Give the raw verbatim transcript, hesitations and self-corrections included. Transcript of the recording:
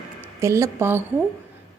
வெள்ளைப்பாகும்.